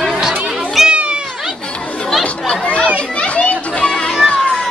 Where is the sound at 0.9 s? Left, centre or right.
Right.